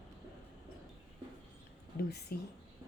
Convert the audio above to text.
ดูสิ